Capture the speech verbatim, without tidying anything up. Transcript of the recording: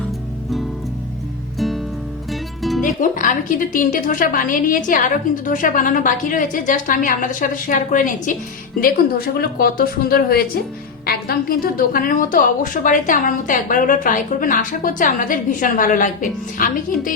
দেখুন, আমি কিন্তু তিনটে ধোসা বানিয়ে নিয়েছি, আরও কিন্তু ধোসা বানানো বাকি রয়েছে, জাস্ট আমি আপনাদের সাথে শেয়ার করে নিচ্ছি। দেখুন ধোসাগুলো কত সুন্দর হয়েছে, একদম কিন্তু দোকানের মতো। অবশ্য বাড়িতে আমার মতো একবার হলেও ট্রাই করবেন, আশা করছি আপনাদের ভীষণ ভালো লাগবে। আমি কিন্তু